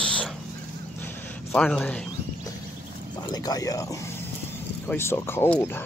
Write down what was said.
Finally got you. Oh, he's so cold.